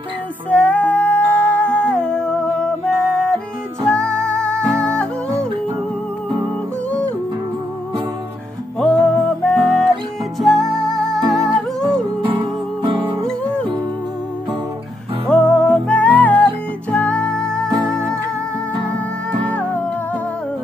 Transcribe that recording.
से ओ मेरी जान, ओ मेरी जान, ओ मेरी जान।